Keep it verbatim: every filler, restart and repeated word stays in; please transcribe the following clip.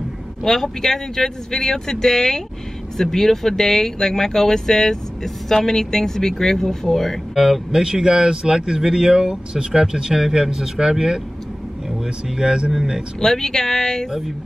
Well, I hope you guys enjoyed this video today. It's a beautiful day. Like Mike always says, it's so many things to be grateful for. Uh, make sure you guys like this video, subscribe to the channel if you haven't subscribed yet, and we'll see you guys in the next one. Love you guys. Love you.